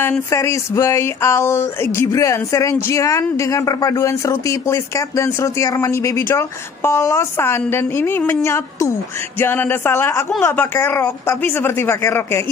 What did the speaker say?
Series by Al Gibran, Seren Jihan dengan perpaduan seruti Please Cat dan seruti Armani Baby Doll, polosan, dan ini menyatu. Jangan Anda salah, aku nggak pakai rok, tapi seperti pakai rok ya.